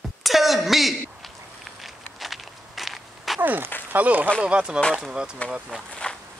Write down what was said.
Tell me! Hallo, hallo, warte mal, warte mal, warte mal, warte mal.